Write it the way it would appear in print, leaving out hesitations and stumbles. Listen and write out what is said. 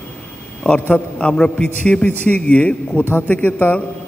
অর্থাৎ আমরা পিছিয়ে পিছিয়ে গিয়ে কোথা থেকে তার